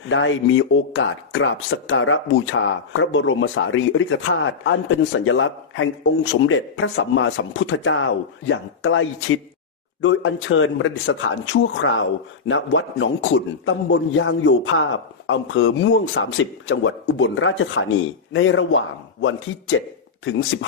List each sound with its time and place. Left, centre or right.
0.1 s speech: left